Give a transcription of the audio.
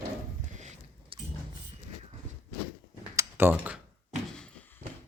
Так.